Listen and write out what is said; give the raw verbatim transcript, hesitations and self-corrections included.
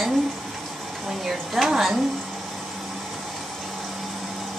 And when you're done,